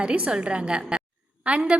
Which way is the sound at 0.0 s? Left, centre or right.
Right.